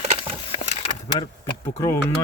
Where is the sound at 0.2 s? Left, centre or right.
Left.